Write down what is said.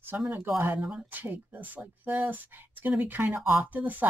So I'm going to go ahead and I'm going to take this like this. It's going to be kind of off to the side.